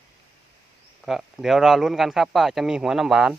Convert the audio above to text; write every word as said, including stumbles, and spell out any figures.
ก็เดี๋ยวรอลุ้นกันครับว่าจะมีหัวน้ำหวาน